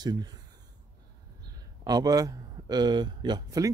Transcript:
Sind. Aber ja, verlinke.